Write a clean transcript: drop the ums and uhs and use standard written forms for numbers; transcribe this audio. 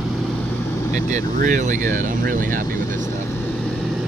It did really good. I'm really happy with this stuff.